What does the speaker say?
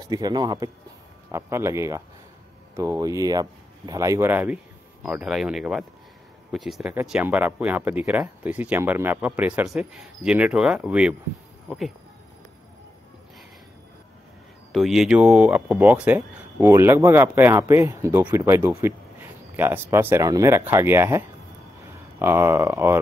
दिख रहा है ना, वहाँ पे आपका लगेगा। तो ये आप ढलाई हो रहा है अभी, और ढलाई होने के बाद कुछ इस तरह का चैम्बर आपको यहाँ पर दिख रहा है। तो इसी चैम्बर में आपका प्रेशर से जनरेट होगा वेव। ओके, तो ये जो आपका बॉक्स है वो लगभग आपका यहाँ पे 2 feet by 2 feet के आसपास अराउंड में रखा गया है। और।